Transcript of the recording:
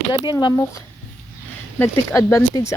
Grabe ang lamok. Nag-take advantage.